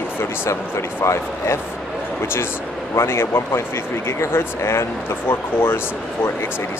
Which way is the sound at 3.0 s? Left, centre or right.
Left.